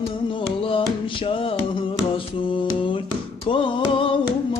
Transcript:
Olan Şah Resul kovma.